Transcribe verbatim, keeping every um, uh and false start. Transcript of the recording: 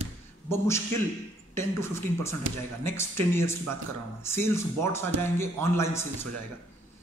बमुश्किल ten to fifteen percent हो जाएगा। Next ten years की बात कर रहा हूँ। सेल्स बॉट्स आ जाएंगे, ऑनलाइन सेल्स हो जाएगा।